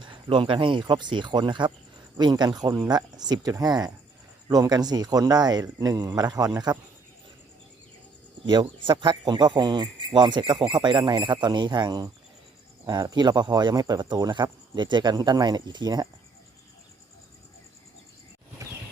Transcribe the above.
รวมกันให้ครบ 4 คนนะครับ วิ่งกันคนละ 10.5 รวมกัน 4 คนได้ 1 มาราธอนนะครับ เดี๋ยวสักพักผมก็คงวอร์มเสร็จก็คงเข้าไปด้านในนะครับ ตอนนี้ทาง พี่รปภยังไม่เปิดประตูนะครับ เดี๋ยวเจอกันด้านในอีกทีนะฮะ